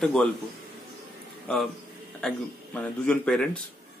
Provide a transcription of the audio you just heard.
একটা গল্প, এক মানে দুজন পেরেন্টস।